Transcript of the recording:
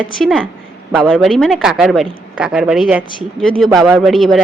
যাচ্ছি না, বাবার বাড়ি মানে কাকার বাড়ি, কাকার বাড়ি যাচ্ছি। যদিও বাবার বাড়ি এবার।